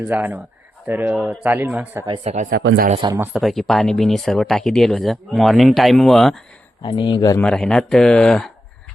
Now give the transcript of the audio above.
जाणं. तर चालेल मग, सकाळी सकाळचं आपण झाडासार मस्तपैकी पाणी बिनी सर्व टाकी दिलं होतं मॉर्निंग टाईम व आणि घरमा राहणार.